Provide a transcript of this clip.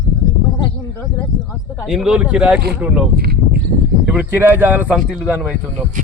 ఇప్పటిదాకా ఇన్ని రోజులు మస్తు. ఇన్ని రోజులు కిరాయికి ఉంటున్నావు, ఇప్పుడు కిరాయి జాగాల సొంత ఇల్లు దాని అవుతున్నావు.